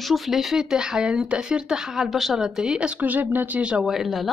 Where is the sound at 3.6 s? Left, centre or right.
Right.